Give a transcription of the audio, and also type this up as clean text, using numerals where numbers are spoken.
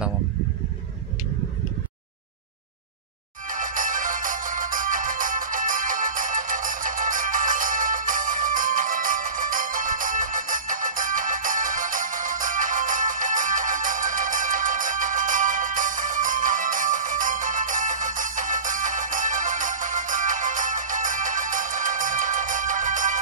Tamam.